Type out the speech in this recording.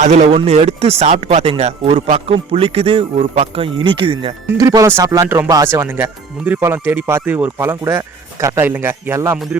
அதுல ஒன்று எடுத்து சாப்பிட்டு பார்த்தேங்க. ஒரு பக்கம் புளிக்குது, ஒரு பக்கம் இனிக்குதுங்க. முந்திரி பழம் சாப்பிடலான்ட்டு ரொம்ப ஆசை வந்துங்க. முந்திரி பழம் தேடி பார்த்து ஒரு பழம் கூட கரெக்டாக இல்லைங்க. எல்லா முந்திரி.